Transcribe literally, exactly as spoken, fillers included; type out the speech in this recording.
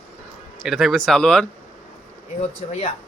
এটা থাকবে সালোয়ার। এই হচ্ছে ভাইয়া।